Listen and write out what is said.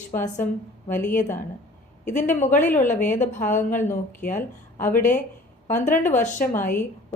വിശ്വാസം വലിയതാണ്. ഇതിന്റെ മുകളിലുള്ള വേദഭാഗങ്ങൾ നോക്കിയാൽ അവിടെ 12 വർഷമായി.